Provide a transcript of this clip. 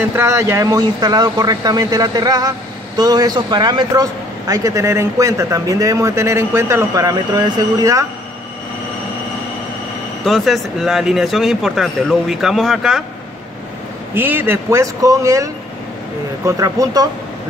Entrada ya hemos instalado correctamente la terraja. Todos esos parámetros hay que tener en cuenta. También debemos de tener en cuenta los parámetros de seguridad. Entonces la alineación es importante. Lo ubicamos acá y después con el contrapunto.